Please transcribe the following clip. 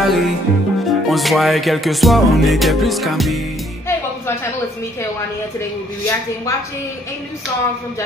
On se voyait quelque soit, on était plus qu'amis. Hey, welcome to my channel. It's me, Keolani, and today we'll be reacting, watching a new song from